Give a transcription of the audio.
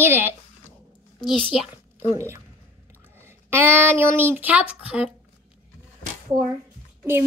Need it. Yes, yeah, you'll need it. And you'll need CapCut for the.